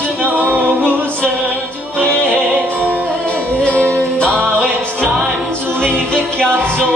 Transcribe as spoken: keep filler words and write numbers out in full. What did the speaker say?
To know who's the way. Now it's time to leave the castle.